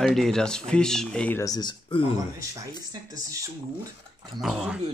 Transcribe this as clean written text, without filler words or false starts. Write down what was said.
Alter, das Fisch, ey, das ist Öl. Aber ich weiß nicht, das ist schon gut. Kann man so.